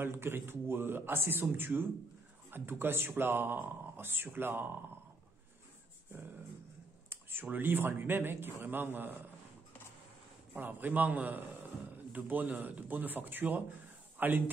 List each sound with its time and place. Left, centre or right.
0.0 s speech: right
7.1 s a sound: right
7.4 s speech: right
10.5 s a man's voice: right